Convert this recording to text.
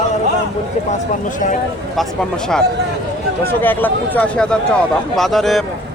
দাম বলছে 55 60। 55 60। দর্শক, 1,85,000 চাওয়া দাম। বাজারে।